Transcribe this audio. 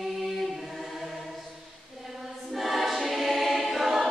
There was magic.